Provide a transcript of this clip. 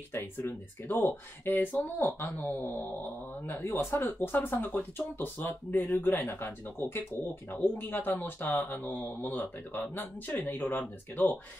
きたりするんですけど、その、要はお猿さんがこうやってちょんと座れるぐらいな感じの、こう結構大きな扇形のした、ものだったりとか、種類ね、いろいろあるんですけど、